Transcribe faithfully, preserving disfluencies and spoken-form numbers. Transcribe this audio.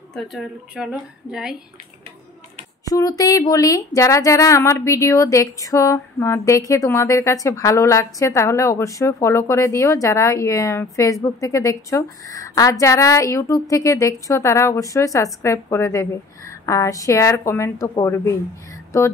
তো চলো চলো যাই। শুরুতেই বলি, যারা যারা আমার ভিডিও দেখছো, দেখে তোমাদের কাছে ভালো লাগছে তাহলে অবশ্যই ফলো করে দিও, যারা ফেসবুক থেকে দেখছো। আর যারা ইউটিউব থেকে দেখছো তারা অবশ্যই সাবস্ক্রাইব করে দেবে, আর শেয়ার কমেন্ট তো করবেই। তো।